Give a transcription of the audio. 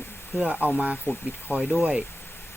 เพื่อเอามาขุดบิตคอยน์ด้วย